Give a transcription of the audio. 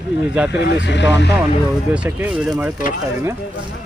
ಈ ಜಾತ್ರೆಯಲ್ಲಿ ಸಿಗ್ತಾವಂತ ಒಂದು ಉದ್ದೇಶಕ್ಕೆ ವಿಡಿಯೋ ಮಾಡಿ ತೋರಿಸ್ತಾ ಇದ್ದೀನಿ.